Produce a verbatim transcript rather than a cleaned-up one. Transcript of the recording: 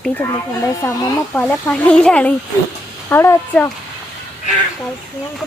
കിട്ടിയിട്ടുണ്ട്. അമ്മമ്മ പല പണിയിലാണ്. അവിടെ വെച്ചോ. ഞങ്ങൾക്ക്.